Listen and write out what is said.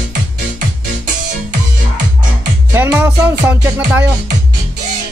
So yan mga sound, sound check na tayo.